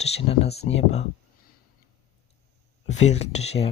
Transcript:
Się na nas z nieba, wierczy się.